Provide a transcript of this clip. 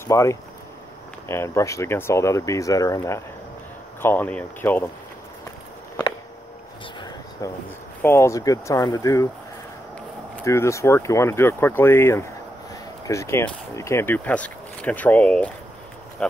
Body and brush it against all the other bees that are in that colony and kill them. So fall is a good time to do this work. You want to do it quickly, and because you can't do pest control at